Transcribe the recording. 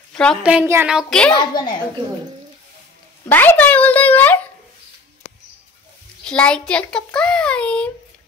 Frock पहन के आना, okay? Okay बोलो। बाय बाय बोल दो एक बार। Like, share, subscribe.